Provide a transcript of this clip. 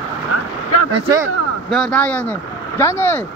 ¿En serio? De verdad, Yane. ¡Yane!